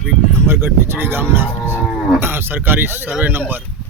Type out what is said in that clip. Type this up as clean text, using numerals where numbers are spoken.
અમરગઢ ભીચરી ગામના સરકારી survey number.